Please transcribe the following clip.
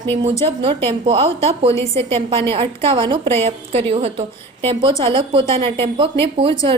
મુજબનો ટેમ્પો આવતા પોલીસે ટેમ્પાને અટકાવવાનો પ્રયાસ કર્યો હતો. ટેમ્પો ચાલક પોતાના ટેમ્પોને પૂર.